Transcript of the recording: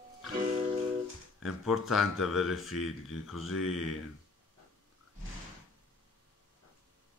È importante avere figli, così.